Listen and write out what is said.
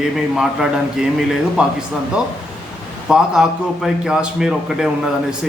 ఏమీ మాట్లాడడానికి ఏమీ లేదు పాకిస్తాన్తో. పాక్ ఆక్యుపై కాశ్మీర్ ఒక్కటే ఉన్నదనేసి.